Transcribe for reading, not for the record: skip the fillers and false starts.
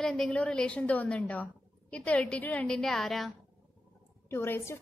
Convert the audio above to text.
എന്തെങ്കിലും റിലേഷൻ തോന്നുന്നുണ്ടോ? ഈ 32 രണ്ടിന്റെ ആരാ? 2 raise to.